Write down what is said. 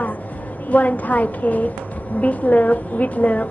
Valentine Cake Big Love with Love.